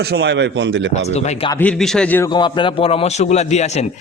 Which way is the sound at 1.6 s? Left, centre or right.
Centre.